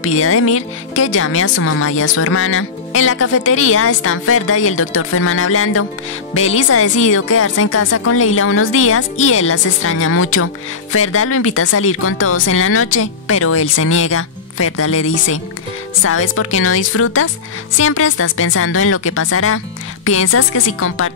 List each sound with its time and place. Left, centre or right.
0.0 s speech: left